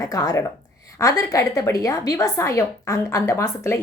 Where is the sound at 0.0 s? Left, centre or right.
Left.